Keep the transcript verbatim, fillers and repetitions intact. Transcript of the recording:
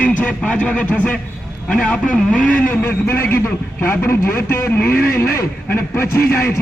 છે, પાંચ વાગે થશે અને આપણો નિર્ણય લઈ, મેં પહેલા કીધું કે આપણું જે તે નિર્ણય લઈ અને પછી જ અહીંથી.